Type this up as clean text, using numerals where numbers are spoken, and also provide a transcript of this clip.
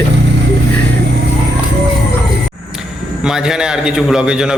মাঝখানে আর কিছু ব্লগের জন্য।